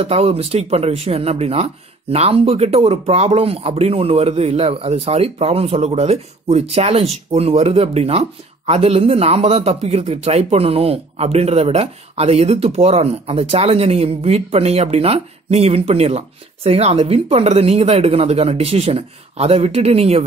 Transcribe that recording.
தவறு மிஸ்டேக் பண்ற விஷயம் என்ன அப்படின்னா, நம்ம கிட்ட ஒரு ப்ராப்ளம் அப்படின்னு ஒன்று வருது, இல்லை அது சாரி ப்ராப்ளம் சொல்லக்கூடாது, ஒரு சேலஞ்ச் ஒன்று வருது அப்படின்னா அதுலேருந்து நாம தான் தப்பிக்கிறதுக்கு ட்ரை பண்ணணும் அப்படின்றத விட அதை எதிர்த்து போராடணும். அந்த சேலஞ்சை நீங்கள் மீட் பண்ணீங்க அப்படின்னா நீங்கள் வின் பண்ணிடலாம், சரிங்களா? அந்த வின் பண்ணுறதை நீங்கள் தான் எடுக்கணும் அதுக்கான டிசிஷன். அதை விட்டுட்டு நீங்கள்